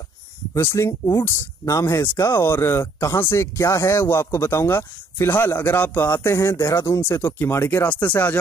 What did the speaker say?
Whistling woods नाम है इसका, और कहाँ से क्या है वो आपको बताऊंगा। फिलहाल अगर आप आते हैं देहरादून से तो किमाड़ी के रास्ते से आ जाओ।